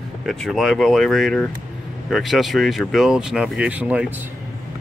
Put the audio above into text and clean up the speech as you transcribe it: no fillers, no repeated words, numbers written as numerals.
Got your live well aerator, your accessories, your bilge, navigation lights.